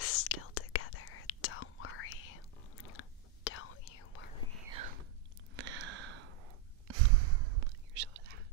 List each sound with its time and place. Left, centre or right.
0.0 s whispering: left
5.6 s a sound: right
6.9 s whispering: right